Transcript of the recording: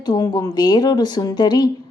தூங்கும் வேறொரு சுந்தரி.